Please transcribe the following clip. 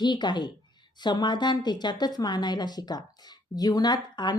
ठीक आहे. समाधान त्याच्यातच मानायला शिका. जीवनात.